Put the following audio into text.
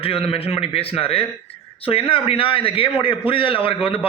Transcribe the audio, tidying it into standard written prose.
வந்து மென்ஷன் பண்ணி பேசினார். ஸோ என்ன அப்படின்னா, இந்த கேமோடைய புரிதல் அவருக்கு வந்து.